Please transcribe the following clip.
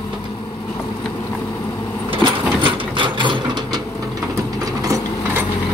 (no speech)